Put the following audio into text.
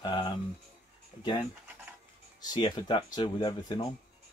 Again, CF adapter with everything on.